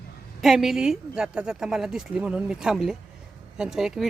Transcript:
Family जाता जाता मला दिसली म्हणून मी थांबले. त्यांचा एक.